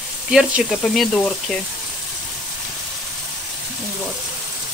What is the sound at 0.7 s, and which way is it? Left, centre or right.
Speech, centre.